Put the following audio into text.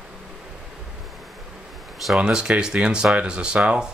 So in this case, the inside is the south.